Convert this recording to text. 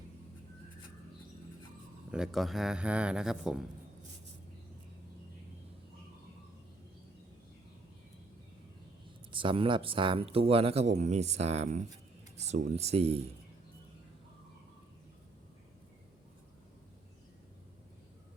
และก็55นะครับผม สำหรับ 3 ตัวนะครับผมมี 304